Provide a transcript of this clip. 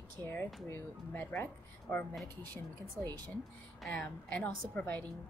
Care through MedRec or medication reconciliation, and also providing